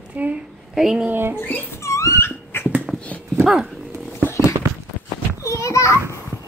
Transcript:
कहीं नहीं है। हाँ।